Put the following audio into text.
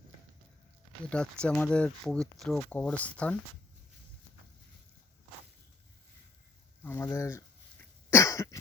এটা হচ্ছে আমাদের পবিত্র কবরস্থান। আমাদের।